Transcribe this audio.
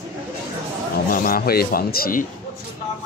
哦，妈妈会黄旗。